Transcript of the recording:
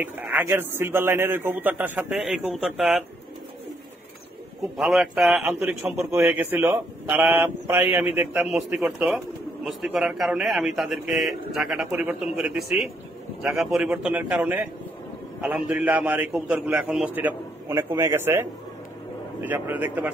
আগের সিলভার লাইনের ওই কবুতরটার সাথে এই কবুতরটার খুব ভালো একটা আন্তরিক সম্পর্ক হয়ে গেছিল। তারা প্রায় আমি দেখতাম মস্তি করত। মস্তি করার কারণে আমি তাদেরকে জায়গাটা পরিবর্তন করে দিছি। জায়গা পরিবর্তনের কারণে আলহামদুলিল্লাহ আমার এই কবুতরগুলো এখন মস্তিটা অনেক কমে গেছে। এই যে আপনারা দেখতে পাচ্ছেন।